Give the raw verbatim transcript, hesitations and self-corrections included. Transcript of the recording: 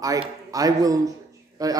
I, I will... I,